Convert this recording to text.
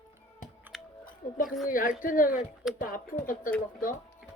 오빠 근데 얇은 애를 오빠 앞으로 갖다 놨어?